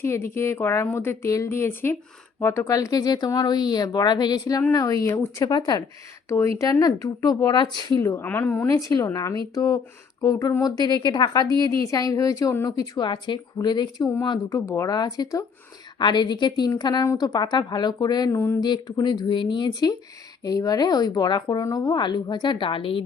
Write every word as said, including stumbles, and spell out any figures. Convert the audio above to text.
এদিকে কড়ার মধ্যে তেল দিয়েছি। গতকালকে যে তোমার ওই বড়া ভেজেছিলাম না, ওই উচ্ছে পাতার, তো ওইটার না দুটো বড়া ছিল, আমার মনে ছিল না, আমি তো কৌটোর মধ্যে রেখে ঢাকা দিয়ে দিয়েছি, আমি ভেবেছি অন্য কিছু আছে, খুলে দেখছি উমা দুটো বড়া আছে তো। আর এদিকে তিনখানার মতো পাতা ভালো করে নুন দিয়ে একটুখানি ধুয়ে নিয়েছি। এইবারে ওই বড়া করে নেবো, আলু ভাজা, ডাল এই।